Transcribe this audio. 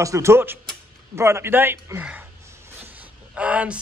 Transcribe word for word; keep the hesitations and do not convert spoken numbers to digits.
Nice little torch, brighten up your day. And